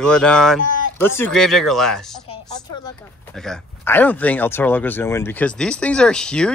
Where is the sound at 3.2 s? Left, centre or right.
Centre.